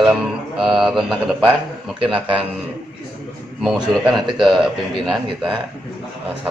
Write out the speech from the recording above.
Dalam rentang ke depan mungkin akan mengusulkan nanti ke pimpinan kita.